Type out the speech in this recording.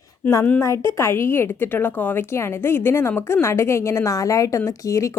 നന്നായിട്ട് കഴുകി എടുത്തിട്ടുള്ള കോവയ്ക്കയാണിത്. ഇതിനെ നമുക്ക് നടുക ഇങ്ങനെ നാലായിട്ടൊന്ന് കീറി.